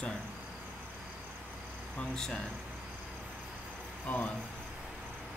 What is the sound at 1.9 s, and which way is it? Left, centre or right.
Speech, centre.